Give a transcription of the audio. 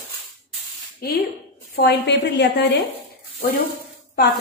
ഈ foil paper ഇല്ലാത്തവര് ഒരു പാത്രം.